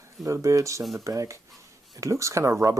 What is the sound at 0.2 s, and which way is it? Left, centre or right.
Speech, right.